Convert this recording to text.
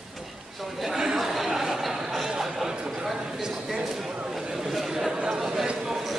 Hartelijk gefeliciteerd.